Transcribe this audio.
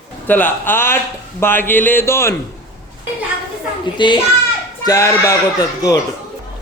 चला, 8 भागिले 2 किती? 4 भाग होतात. गुड.